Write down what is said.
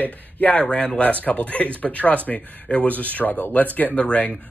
Yeah, I ran the last couple days, but trust me, it was a struggle. Let's get in the ring.